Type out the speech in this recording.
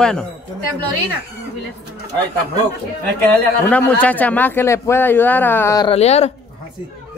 Bueno. Temblorina. Ay, tampoco. Una muchacha más que le pueda ayudar a ralear. Ajá, sí.